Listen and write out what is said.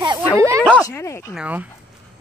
So energetic. No.